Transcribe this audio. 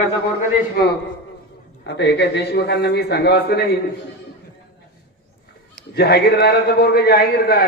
पोरग देशमुख. आता हे काय देशमुखांना मी सांगावं असं नाही. जहागीरदाराचा पोरग जहागीरदार.